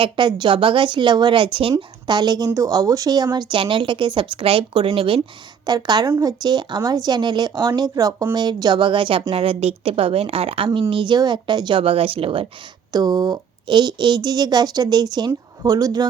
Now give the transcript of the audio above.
একটা জবা গাছ লাভার আছেন, তাহলে কিন্তু অবশ্যই আমার চ্যানেলটাকে সাবস্ক্রাইব করে নেবেন। তার কারণ হচ্ছে আমার চ্যানেলে অনেক রকমের জবা গাছ আপনারা দেখতে পাবেন, আর আমি নিজেও একটা জবা গাছ লাভার। তো এই যে গাছটা দেখছেন হলুদ রঙ।